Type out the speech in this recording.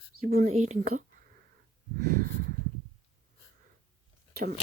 2분의 1인가? 잠.